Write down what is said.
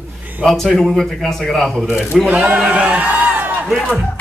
I'll tell you, we went to Casa Grajo today. We went all the way down. We were.